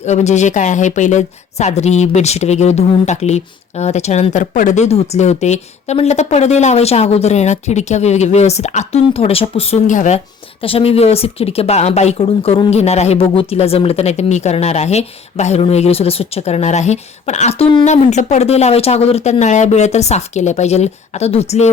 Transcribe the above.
म्हणजे जे काय आहे, पहिलं चादरी, बेडशीट वगैरे धुवून टाकली. त्याच्यानंतर पडदे धुतले होते. तर म्हटलं आता पडदे लावायच्या अगोदर आहे ना खिडक्या व्यवस्थित आतून थोड्याशा पुसून घ्याव्या. तशा मी व्यवस्थित खिडक्या बाईकडून करून घेणार आहे. बघू तिला जमलं तर, नाही तर मी करणार आहे. बाहेरून वगैरे सुद्धा स्वच्छ करणार आहे. पण आतून ना म्हटलं पडदे लावायच्या अगोदर त्या नळ्या बिळ्या तर साफ केल्या पाहिजे. आता धुतले.